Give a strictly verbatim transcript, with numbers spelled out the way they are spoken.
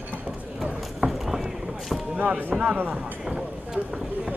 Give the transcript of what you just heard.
Не надо, не надо нога.